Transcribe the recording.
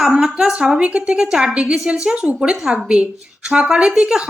তাপমাত্রা স্বাভাবিকের থেকে 4 ডিগ্রি সেলসিয়াস উপরে থাকবে। সকালের দিকে।